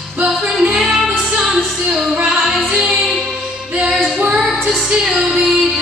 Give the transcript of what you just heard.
But for now the sun is still rising. There's work to still be